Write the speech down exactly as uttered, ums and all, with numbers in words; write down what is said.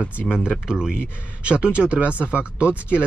Înălțime în dreptul lui și atunci eu trebuia să fac tot scheletul.